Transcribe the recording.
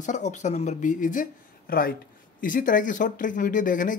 Answer option number B is right. इसी तरह की short trick video देखने।